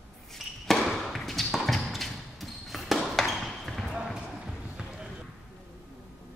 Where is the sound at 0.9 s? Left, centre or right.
Centre.